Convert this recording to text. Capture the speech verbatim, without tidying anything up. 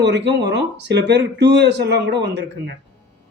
வரைக்கும் வரும். சில பேருக்கு டூ இயர்ஸ் எல்லாம் கூட வந்திருக்குங்க.